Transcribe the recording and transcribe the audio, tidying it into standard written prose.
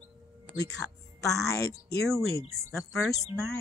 We caught 5 earwigs the first night.